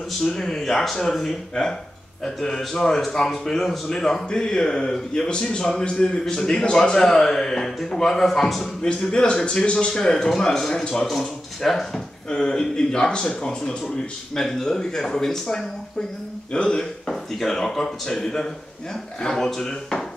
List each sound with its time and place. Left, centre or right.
0.2 s speech: centre
8.8 s speech: centre
11.1 s speech: centre